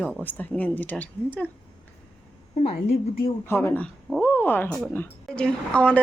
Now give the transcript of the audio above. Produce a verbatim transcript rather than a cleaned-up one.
অবস্থা গেঞ্জিটার, বুঝেছো? লেবু দিয়ে হবে না, ও আর হবে না। এই যে আমাদের।